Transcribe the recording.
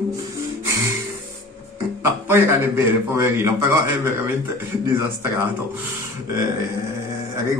No, poi rende bene, poverino, però è veramente disastrato.